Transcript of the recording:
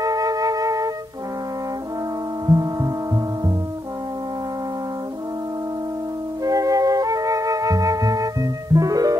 (no speech)